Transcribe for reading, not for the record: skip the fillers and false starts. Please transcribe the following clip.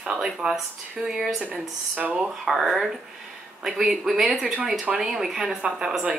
Felt like the last 2 years have been so hard. Like we made it through 2020 and we kind of thought that was like